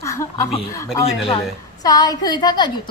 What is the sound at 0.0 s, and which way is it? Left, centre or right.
A woman's voice, centre.